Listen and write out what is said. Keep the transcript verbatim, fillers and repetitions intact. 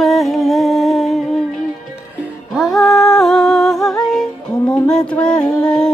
Duele. Ay, cómo me duele.